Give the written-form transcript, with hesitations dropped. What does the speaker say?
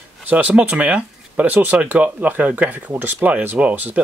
So it's a multimeter, but it's also got like a graphical display as well. So it's a bit